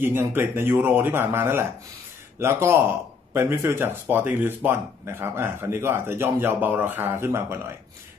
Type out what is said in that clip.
ยิงอังกฤษในยูโรที่ผ่านมานั่นแหละ แล้วก็เป็นมิดฟิลด์จาก Sporting Lisbon นะครับคราวนี้ก็อาจจะย่อมเยาเบาราคาขึ้นมากว่าหน่อย